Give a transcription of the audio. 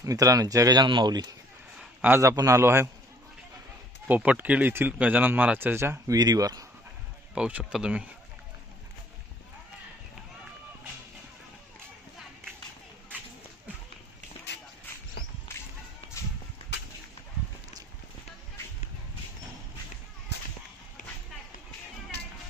मित्रांनो, जय गजानन माऊली. आज आपण आलो आहे पोपटखेड येथील गजानन महाराजाच्या विहिरीवर. पाहू शकता तुम्ही.